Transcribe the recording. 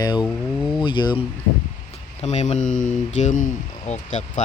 โอ้เยิ้ม ทำไมมันเยิ้มออกจากฝา